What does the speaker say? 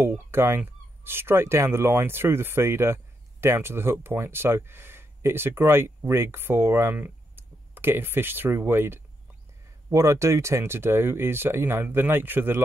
Going straight down the line through the feeder down to the hook point. So it's a great rig for getting fish through weed. What I do tend to do is, you know, the nature of the